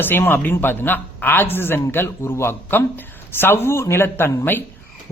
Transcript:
சேமம் அப்படின்னு பார்த்தீங்கன்னா ஆக்சிஜன்கள் உருவாக்கம், சவ்வு நிலத்தன்மை,